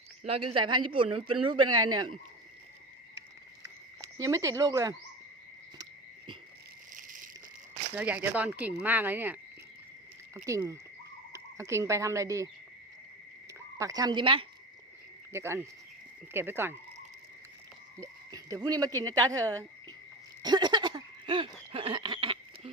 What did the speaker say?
เรากินสายพันธุ์ญี่ปุ่นมันเป็นรูปเป็นไงเนี่ย ยังไม่ติดลูกเลย เราอยากจะตอนกิ่งมากเลยเนี่ย เอากิ่งไปทำอะไรดี ปักชำดีไหมเดี๋ยวก่อน เก็บไว้ก่อน เดี๋ยวพรุ่งนี้มากินนะจ๊ะเธอ